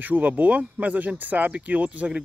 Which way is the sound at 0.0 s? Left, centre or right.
Right.